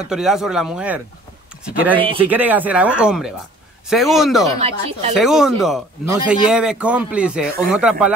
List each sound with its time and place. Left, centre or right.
0.0 s speech: centre
4.6 s speech: right
5.1 s speech: centre